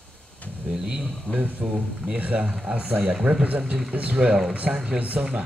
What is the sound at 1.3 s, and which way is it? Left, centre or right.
Speech, right.